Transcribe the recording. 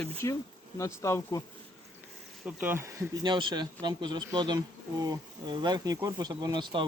Бджіл надставку, тобто піднявши рамку з розплодом у верхній корпус або надставку.